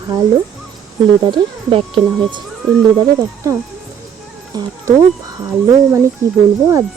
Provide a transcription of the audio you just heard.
ভালো লেদারের ব্যাগ কেনা হয়েছে। এই লেদারের ব্যাগটা এত ভালো, মানে কি বলবো। আর।